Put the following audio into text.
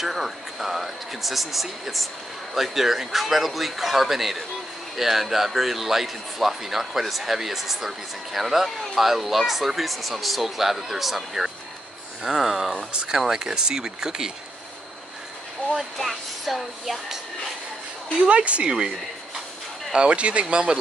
Or consistency. It's like they're incredibly carbonated and very light and fluffy, not quite as heavy as the Slurpees in Canada. I love Slurpees, and so I'm so glad that there's some here. Oh, looks kind of like a seaweed cookie. Oh, that's so yucky. You like seaweed. What do you think Mom would